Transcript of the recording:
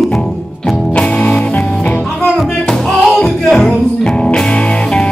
I'm gonna make all the girls.